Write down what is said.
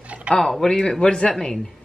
Oh, what do you mean? What does that mean?